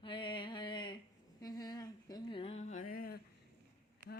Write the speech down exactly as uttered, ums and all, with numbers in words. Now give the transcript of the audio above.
Hare Hare Krishna Krishna Hare.